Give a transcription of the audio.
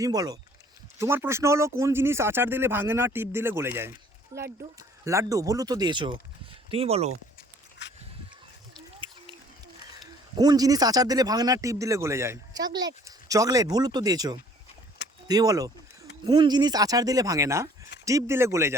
তুমি বলো, তোমার প্রশ্ন হলো কোন জিনিস আচার দিলে ভাঙে না, টিপ দিলে গলে যায়? লাড্ডু। লাড্ডু, ভুল উত্তর দিয়েছো। তুমি বলো, কোন জিনিস আচার দিলে ভাঙে না, টিপ দিলে গলে যায়? চকলেট। চকলেট, ভুল উত্তর দিয়েছো। তুমি বলো, কোন জিনিস আচার দিলে ভাঙে না, টিপ দিলে গলে যায়?